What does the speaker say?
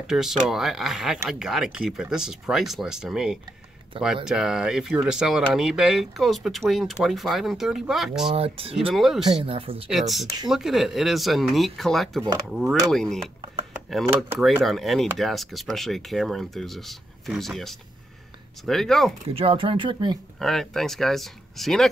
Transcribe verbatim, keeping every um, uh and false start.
So I, I, I gotta keep it. This is priceless to me. But uh, if you were to sell it on eBay, it goes between twenty-five and thirty bucks. What? Even loose. Paying that for this garbage? It's, look at it. It is a neat collectible. Really neat. And look great on any desk, especially a camera enthusiast. enthusiast. So there you go. Good job trying to trick me. All right. Thanks, guys. See you next